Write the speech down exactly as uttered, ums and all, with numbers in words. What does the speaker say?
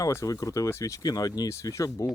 Викрутили свічки, на одній із свічок був.